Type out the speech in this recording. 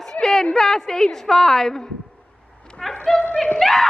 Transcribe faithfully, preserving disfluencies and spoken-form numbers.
Spin past age five. I'm still spinning. No!